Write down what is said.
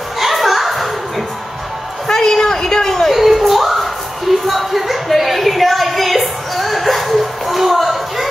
Emma! How do you know what you're doing, Luke? Can you block? Can you block Kevin? No, you can go like this. Oh, can